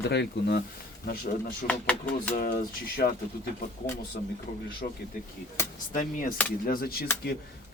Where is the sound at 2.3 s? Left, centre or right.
Left.